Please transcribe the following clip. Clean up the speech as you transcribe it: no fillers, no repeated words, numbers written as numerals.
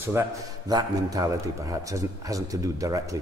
So that mentality perhaps hasn't to do directly.